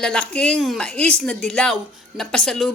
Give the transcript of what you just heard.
Lalaking mais na dilaw na pasalubong.